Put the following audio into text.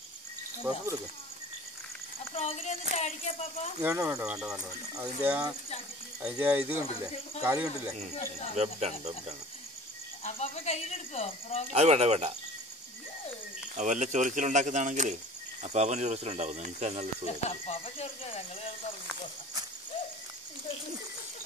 കുഴപ്പമെടുക്കും. വേണ്ട വേണ്ട വേണ്ട വേണ്ട വേണ്ട. അതിന്റെ ആ ഇത് കണ്ടില്ലേ, കാല് കണ്ടില്ലേ? വെബ്ഡാണ്, വെബ്ഡാണ്. അത് വേണ്ട വേണ്ട. അത് വല്ല ചൊറിച്ചിലുണ്ടാക്കുന്നതാണെങ്കിൽ അപ്പം അവന് ചൊറിച്ചിലുണ്ടാവും. നിങ്ങൾക്ക് അത് നല്ല സുഖം.